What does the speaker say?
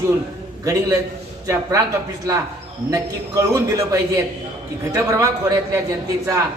जून गडहिंग्लजच्या प्रांत ऑफिसला नक्की कळवून दिलं पाहिजे की घटप्रभा खोऱ्यातल्या जनतेचा.